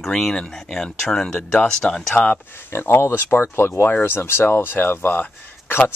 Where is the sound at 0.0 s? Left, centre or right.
Centre.